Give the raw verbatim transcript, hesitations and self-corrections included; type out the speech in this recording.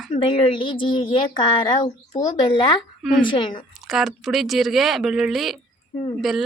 ಬೆಳ್ಳುಳ್ಳಿ, ಜೀರಿಗೆ, ಖಾರ, ಉಪ್ಪು, ಬೆಲ್ಲ, ಹುಣಸೆಹಣ್ಣು. ಖಾರದ ಪುಡಿ, ಜೀರಿಗೆ, ಬೆಳ್ಳುಳ್ಳಿ, ಹ್ಮ್. ಬೆಲ್ಲ.